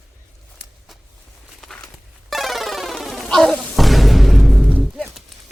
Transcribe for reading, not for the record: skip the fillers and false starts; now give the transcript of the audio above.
લે.